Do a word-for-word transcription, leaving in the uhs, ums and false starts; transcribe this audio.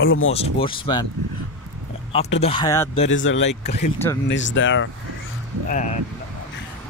Almost Boatsman. After the Hyatt, there is a like Hilton is there, and.